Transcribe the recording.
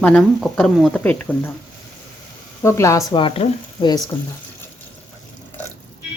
మనం కుక్కర్ మూత పెట్టుకుందాం. ఒక గ్లాస్ వాటర్ వేసుకుందాం.